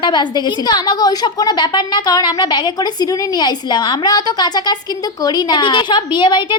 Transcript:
বাজতে গেছিল। কিন্তু আমাকে ওইসব কোনো ব্যাপার না, কারণ আমরা ব্যাগে করে চিরুনি নিয়ে আইছিলাম। আমরা অত কাঁচা কাজ কিন্তু করি না। এদিকে সব বিয়ে বাড়িতে।